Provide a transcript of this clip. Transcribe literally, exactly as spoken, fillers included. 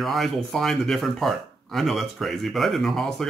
Your eyes will find the different part. I know that's crazy, but I didn't know how else they're